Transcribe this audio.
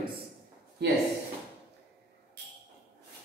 Yes.